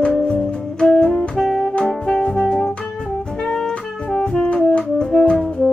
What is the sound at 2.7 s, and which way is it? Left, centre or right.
Music, left.